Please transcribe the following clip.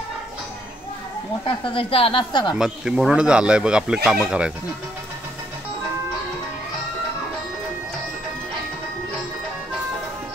मोठा असता तरी आला असता का? मग ते म्हणूनच आलाय बघ, आपले कामं करायचं.